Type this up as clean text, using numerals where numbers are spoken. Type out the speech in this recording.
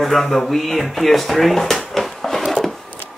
Have it on the Wii and PS3.